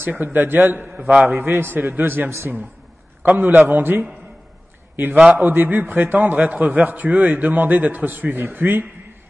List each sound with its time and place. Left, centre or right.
0.1 s a man's voice: right
5.3 s a man's voice: right